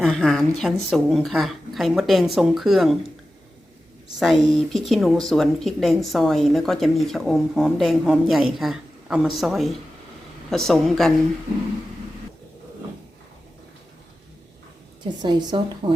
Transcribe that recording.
อาหารชั้นสูงค่ะ ไข่มดแดงทรงเครื่อง ใส่พริกขี้หนูสวนพริกแดงซอย แล้วก็จะมีชะอมหอมแดงหอมใหญ่ค่ะ เอามาซอย ผสมกัน จะใส่ซอสหอย